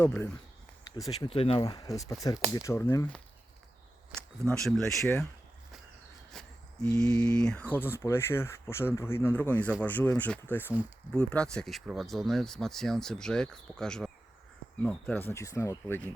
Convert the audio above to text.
Dobry. Jesteśmy tutaj na spacerku wieczornym w naszym lesie i chodząc po lesie poszedłem trochę inną drogą i zauważyłem, że tutaj były prace jakieś prowadzone, wzmacniające brzeg. Pokażę Wam. No, teraz nacisnąłem odpowiedni.